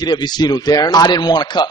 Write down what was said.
Queria vestir um terno. I didn't want to cut.